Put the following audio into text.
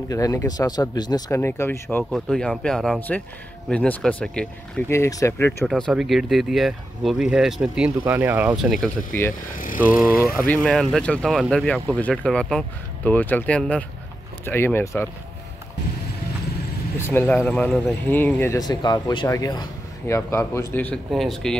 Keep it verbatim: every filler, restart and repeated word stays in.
रहने के साथ साथ बिज़नेस करने का भी शौक़ हो तो यहाँ पे आराम से बिज़नेस कर सके, क्योंकि एक सेपरेट छोटा सा भी गेट दे दिया है, वो भी है। इसमें तीन दुकानें आराम से निकल सकती है। तो अभी मैं अंदर चलता हूँ, अंदर भी आपको विज़िट करवाता हूँ। तो चलते हैं अंदर, आइए मेरे साथ। बिस्मिल्लाहिर्रहमानिर्रहीम। ये जैसे कारपोश आ गया, ये आप कारपोश देख सकते हैं। इसके।